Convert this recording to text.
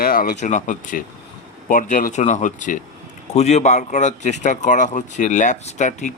আলোচনা হচ্ছে, পর্যালোচনা হচ্ছে, খুঁজে বার করার চেষ্টা করা হচ্ছে ল্যাপসটা ঠিক।